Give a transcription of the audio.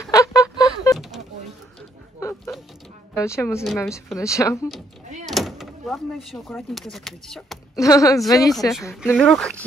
А чем мы занимаемся по ночам? Главное, все аккуратненько закрыть. Все. Звоните. Номерок.